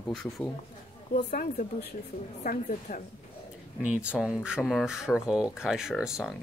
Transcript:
不舒服？我嗓子不舒服，嗓子疼。你从什么时候开始嗓